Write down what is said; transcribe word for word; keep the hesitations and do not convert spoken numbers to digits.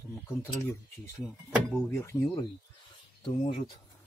Поэтому контролируйте, если там был верхний уровень, то может.